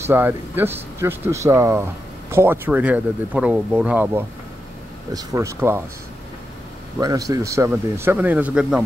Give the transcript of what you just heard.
Side, just this porch right here that they put over Boat Harbor is first class. Wednesday the 17th. 17 is a good number.